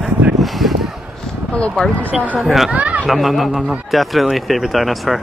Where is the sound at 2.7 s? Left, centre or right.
Right.